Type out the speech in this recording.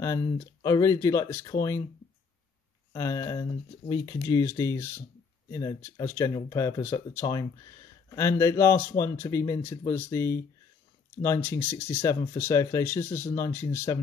And I really do like this coin, and we could use these, you know, as general purpose at the time. And the last one to be minted was the 1967 for circulation. This is the 1970.